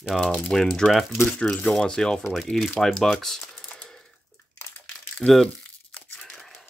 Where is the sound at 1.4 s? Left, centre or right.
Left.